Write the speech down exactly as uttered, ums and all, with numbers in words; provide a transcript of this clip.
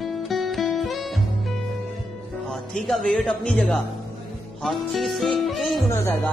हाथी का वेट अपनी जगह, हाथी से कई गुना ज्यादा।